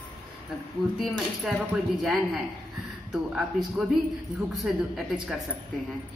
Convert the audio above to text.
अगर कुर्ती में इस टाइप का कोई डिजाइन है तो आप इसको भी हुक से अटैच कर सकते हैं।